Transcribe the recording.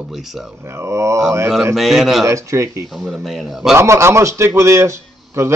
So. Oh, I'm gonna man up. That's tricky. I'm gonna man up. Well, I'm gonna stick with this because.